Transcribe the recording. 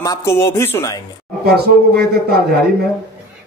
हम आपको वो भी सुनाएंगे। परसों को गए थे तालझारी में।